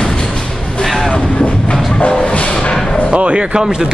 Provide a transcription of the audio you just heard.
Oh, here comes the